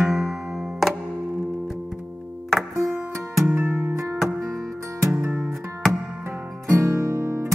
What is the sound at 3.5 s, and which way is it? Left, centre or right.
Music, right.